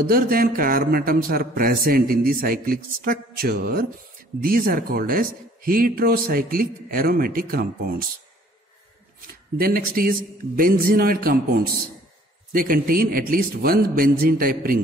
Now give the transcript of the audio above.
Other than carbon atoms are present in the cyclic structure, these are called as heterocyclic aromatic compounds. Then next is benzenoid compounds. They contain at least one benzene type ring.